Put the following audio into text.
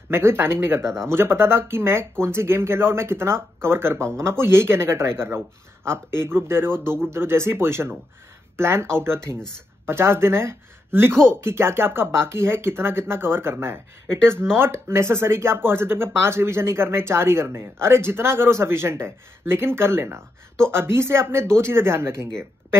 मैं कभी पैनिक नहीं करता था। मुझे पता था कि मैं कौन सी गेम खेल रहा हूं और मैं कितना कवर कर पाऊंगा। मैं आपको यही कहने का ट्राई कर रहा हूं, आप एक ग्रुप दे रहे हो, दो ग्रुप दे रहे हो, जैसी ही पोजीशन हो, plan out your things. 50 दिन है, लिखो कि क्या क्या आपका बाकी है, कितना कितना कवर करना है। It is not necessary कि आपको हर सब्जेक्ट में 5 रिवीजन ही करने हैं, 4 ही करने हैं। अरे जितना करो सफिशिएंट है, लेकिन कर लेना। तो अभी से अपने दो चीजें ध्यान रखेंगे।